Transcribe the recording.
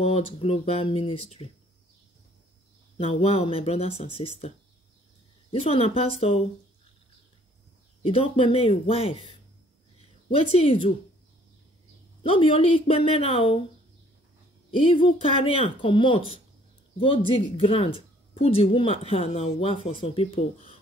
World Global Ministry. Na wow, my brothers and sisters. This one na pastor o. E don kpeme im wife. Wetin e do? No be only kpeme am o. E even carry am comot go dig ground, put the woman. Ha, na wa for some people.